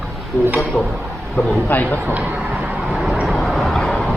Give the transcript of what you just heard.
ปูก็สดสมุนไพรก็สด